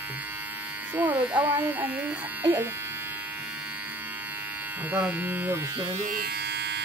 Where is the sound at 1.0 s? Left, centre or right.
Right.